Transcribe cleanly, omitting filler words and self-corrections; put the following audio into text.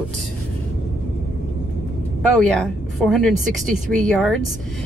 Oh yeah, 463 yards.